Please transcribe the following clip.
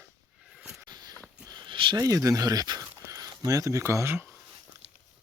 Ще є один гриб. Ну я тобі кажу.